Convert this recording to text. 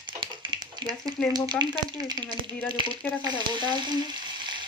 Gas की flame को कम करके इसमें मैंने जीरा जो कूट के रखा था वो डाल दूँगी।